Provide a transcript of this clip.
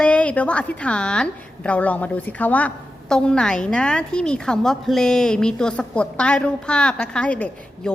แปลว่าอธิษฐาน เราลองมาดูสิคะว่า ตรงไหนนะที่มีคำว่า pray มีตัวสะกดใต้รูปภาพนะคะให้เด็กๆโย